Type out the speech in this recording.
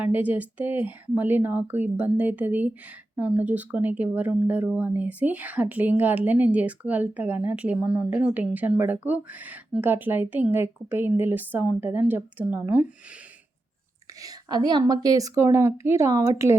Bandage వేస్తే మళ్ళీ నాకు ఇబ్బంది అవుతుంది, నన్ను చూసుకోనీకి ఎవరు ఉండరు అనేసి. అట్లేం కాదులే, నేను చేసుకోగలుగుతా, కానీ అట్లా ఏమన్నా ఉంటే నువ్వు టెన్షన్ పడకు, ఇంకా అట్లా అయితే ఇంకా ఎక్కువ పెయిన్ తెలుస్తూ ఉంటుంది అని చెప్తున్నాను. అది అమ్మకి వేసుకోవడానికి రావట్లేదు.